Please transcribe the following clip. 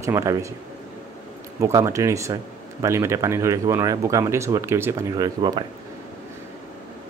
ক্ষমতা বেছি? বোকা মাটিৰ নিশ্চয়। বালি মাটিয়ে পানী ধৰি ৰাখিব নোৱাৰে, বোকা মাটিয়ে চবতকৈ বেছি পানী ধৰি ৰাখিব পাৰে।